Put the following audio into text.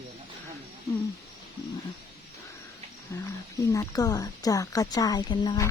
พี่นัทก็จะกระจายกันนะคะ